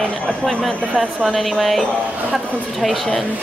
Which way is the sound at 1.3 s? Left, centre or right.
Centre.